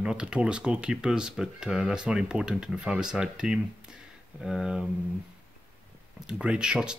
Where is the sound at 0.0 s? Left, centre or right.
Centre.